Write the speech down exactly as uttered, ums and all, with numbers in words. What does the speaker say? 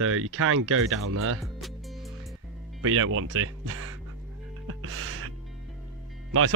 So you can go down there, but you don't want to. Nice.